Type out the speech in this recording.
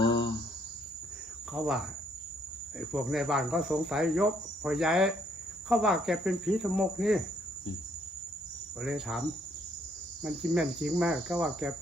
เขาว่า ไอ้พวกในบ้านเขาสงสัยยกพ่อใหญ่เขาว่าแกเป็นผีทมกนี่ ก็เลยถาม มันจริงแม่นจริงไหมก็ว่าแก